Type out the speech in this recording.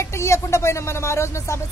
ఇవ్వకుండా పోయినాం మనం ఆ రోజున.